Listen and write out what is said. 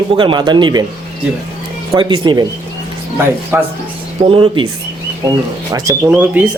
প্রকার মাদার নেবেন? জি ভাই। কয় পিস নেবেন? ভাই 5 পিস। 15 পিস? 15। আচ্ছা, 15 পিস।